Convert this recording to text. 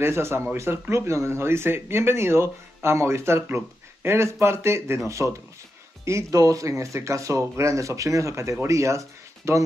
Ingresas a Movistar Club, donde nos dice: bienvenido a Movistar Club, eres parte de nosotros. Y dos, en este caso, grandes opciones o categorías, donde